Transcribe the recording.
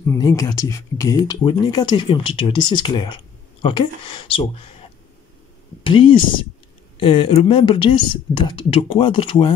Negative gate with negative MT2. This is clear. Okay, so please remember this, that the quadrant 1.